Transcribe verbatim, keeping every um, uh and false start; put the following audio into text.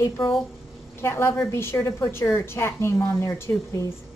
April Cat Lover, be sure to put your chat name on there too, please.